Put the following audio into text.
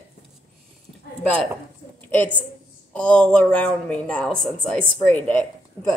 But it's all around me now since I sprayed it.